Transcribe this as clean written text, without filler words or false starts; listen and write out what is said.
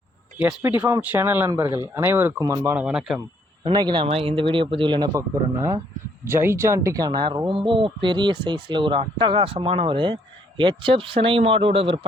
SPD form channel நண்பர்கள் அனைவருக்கும் அன்பான வணக்கம். இன்றைக்கி நாம் இந்த வீடியோ பதிவில் என்ன பார்க்க போகிறோன்னா, ஜைஜாண்டிக்கான ரொம்பவும் பெரிய சைஸில் ஒரு அட்டகாசமான ஒரு ஹெச்எப் சினை மாடோட விற்பனை.